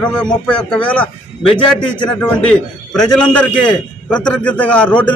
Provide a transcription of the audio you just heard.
31,000 majority ఇచ్చినటువంటి ప్రజలందరికీ కృతజ్ఞతగా రోడ్డు.